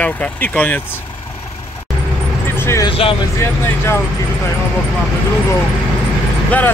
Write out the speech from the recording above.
Działka i koniec. I przyjeżdżamy z jednej działki, tutaj obok mamy drugą. Zaraz.